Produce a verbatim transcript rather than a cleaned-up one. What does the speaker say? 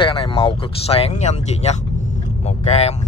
Xe này màu cực sáng nha anh chị nha, màu cam.